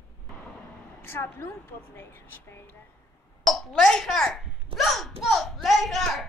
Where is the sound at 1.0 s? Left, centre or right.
Left.